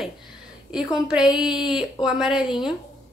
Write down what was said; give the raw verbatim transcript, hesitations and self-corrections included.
E comprei o amarelinho.